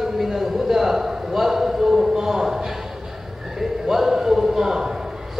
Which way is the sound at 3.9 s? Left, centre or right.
Centre.